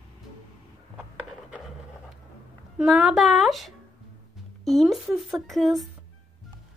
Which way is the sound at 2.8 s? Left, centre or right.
Centre.